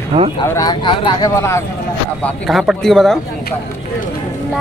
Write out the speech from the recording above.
हाँ, और आगे वाला, आगे वाला बाकी। कहाँ पढ़ती हो बताओ?